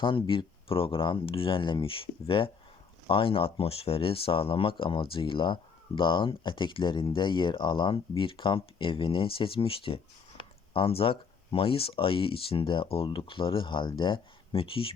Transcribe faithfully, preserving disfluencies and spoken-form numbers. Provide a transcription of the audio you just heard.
Bir program düzenlemiş ve aynı atmosferi sağlamak amacıyla dağın eteklerinde yer alan bir kamp evini seçmişti. Ancak Mayıs ayı içinde oldukları halde müthiş.